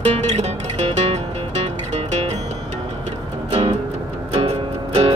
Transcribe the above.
(no speech)